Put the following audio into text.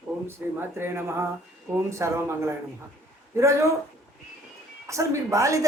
ఓం శ్రీ మాత్రే నమః. ఓం సర్వమంగళాయ నమః. ఈరోజు అసలు మీకు బాల్య